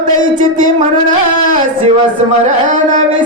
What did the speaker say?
चिती म्हणून शिवस्मरण.